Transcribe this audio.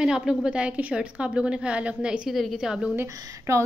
मैंने आप लोगों को बताया कि शर्ट्स का आप लोगों ने ख्याल रखना है, इसी तरीके से आप लोगों ने।